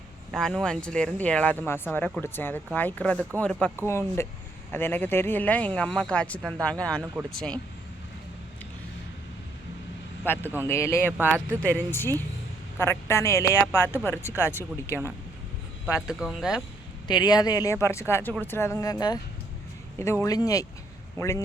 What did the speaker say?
நானும் 5லேருந்து 7வது மாதம் வரை குடித்தேன். அது காய்க்கிறதுக்கும் ஒரு பக்குவம் உண்டு. அது எனக்கு தெரியல, எங்கள் அம்மா காய்ச்சி தந்தாங்க, நானும் குடித்தேன். பார்த்துக்கோங்க, இலையை பார்த்து தெரிஞ்சு கரெக்டான இலையாக பார்த்து பறித்து காய்ச்சி குடிக்கணும். பார்த்துக்கோங்க, தெரியாத இலையை பறித்து காய்ச்சி குடிச்சிடாதுங்கங்க. இது உளிஞை. உளிஞை.